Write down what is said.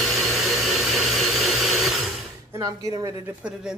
And I'm getting ready to put it in.